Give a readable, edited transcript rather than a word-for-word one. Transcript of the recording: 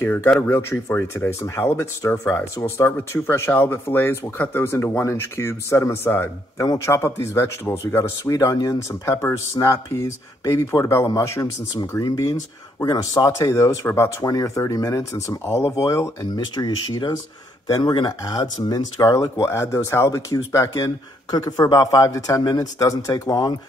Here, got a real treat for you today, some halibut stir fry. So we'll start with 2 fresh halibut fillets. We'll cut those into 1-inch cubes, set them aside. Then we'll chop up these vegetables. We got a sweet onion, some peppers, snap peas, baby portabella mushrooms, and some green beans. We're gonna saute those for about 20 or 30 minutes in some olive oil and Mr. Yoshida's. Then we're gonna add some minced garlic. We'll add those halibut cubes back in, cook it for about 5 to 10 minutes. Doesn't take long.